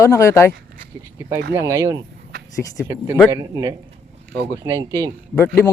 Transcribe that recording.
Taon na kayo, tay? 65 na ngayon. 60. September, August 19. Birthday mo.